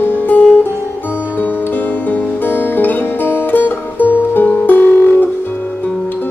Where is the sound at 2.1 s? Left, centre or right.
Left.